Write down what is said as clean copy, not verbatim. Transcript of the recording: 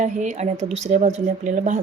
आहे आणि आता दुसऱ्या बाजूने आपल्याला.